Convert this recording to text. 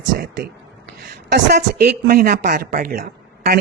आहे ते. असाच एक महिना पार पाडला. आणि.